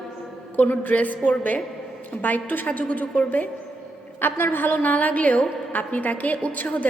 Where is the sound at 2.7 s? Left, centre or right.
Left.